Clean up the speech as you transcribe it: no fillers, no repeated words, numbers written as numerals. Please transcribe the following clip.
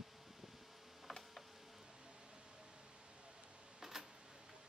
(no speech)